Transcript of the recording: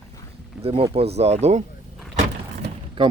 Йдемо позаду.